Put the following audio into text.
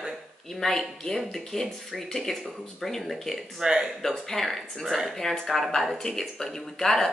You might give the kids free tickets, but who's bringing the kids? Right. Those parents. And so the parents gotta buy the tickets, but you gotta